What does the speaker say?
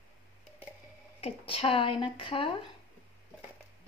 กระชายนะคะ